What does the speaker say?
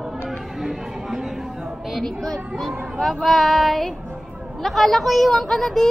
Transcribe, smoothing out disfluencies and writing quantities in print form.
Very good. Bye-bye. Nakala ko iwan ka na dito.